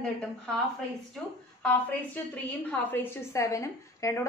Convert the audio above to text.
കിട്ടും? Half raise to ത്രീയും half raise to സെവനും രണ്ടുകൂടെ.